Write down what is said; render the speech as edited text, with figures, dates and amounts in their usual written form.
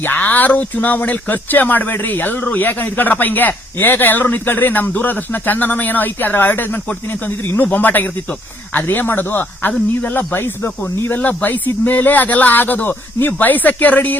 ಯಾರು ಚುನಾವಣೆಯಲ್ಲಿ ಖರ್ಚೇ ಮಾಡಬೇಡ್ರಿ, ಎಲ್ಲರೂ ಏಕ ನಿಂತ್ಕೊಳ್ರಪ್ಪ, ಹಿಂಗೆ ಏಕ ಎಲ್ಲರೂ ನಿಂತ್ಕೊಳ್ರಿ. ನಮ್ ದೂರದರ್ಶನ ಚಂದನನೋ ಏನೋ ಐತಿ, ಅದ್ರ ಅಡ್ವರ್ಟೈಸ್ಮೆಂಟ್ ಕೊಡ್ತೀನಿ ಅಂತಂದಿದ್ರೆ ಇನ್ನೂ ಬೊಂಬಾಟಾಗಿರ್ತಿತ್ತು. ಆದ್ರೆ ಏನ್ ಮಾಡೋದು, ಅದು ನೀವೆಲ್ಲ ಬಯಸ್ಬೇಕು. ನೀವೆಲ್ಲ ಬಯಸಿದ ಮೇಲೆ ಅದೆಲ್ಲ ಆಗೋದು. ನೀವು ಬಯಸಕ್ಕೆ ರೆಡಿ.